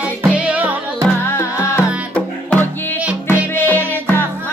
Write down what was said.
Diyorlar. O gitti bir daha.